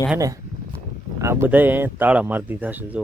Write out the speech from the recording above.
હે ને આ બધા તાળા મારી દીધા છે જો.